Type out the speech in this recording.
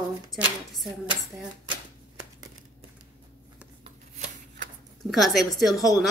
Tell me about the Seven of Staff. Because they were still holding